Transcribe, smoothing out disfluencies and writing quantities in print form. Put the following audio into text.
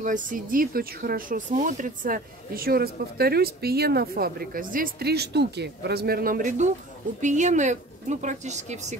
Сидит, очень хорошо смотрится. Еще раз повторюсь, Пиена фабрика. Здесь три штуки в размерном ряду. У Пиены, ну, практически всегда.